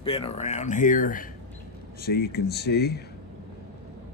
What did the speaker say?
Been around here so you can see.